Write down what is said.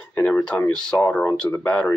And every time you solder onto the battery,